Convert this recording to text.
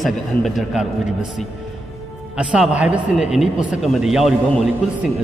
ꯁꯥꯒꯠꯍꯟꯕ ꯗꯔꯀꯥꯔ ꯑꯣꯏꯔꯤꯕꯁꯤ꯫ ꯑꯁꯥꯕ ꯍꯥꯏꯕꯁꯤꯅ ꯑꯦꯅꯤ ꯄꯣꯠꯁꯛ ꯑꯃꯗ ꯌꯥꯎꯔꯤꯕ ꯃꯣꯂꯤꯀꯨꯜꯁꯤꯡ।